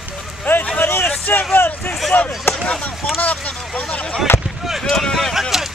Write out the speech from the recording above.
Hey, I need a sit rep, 2-7.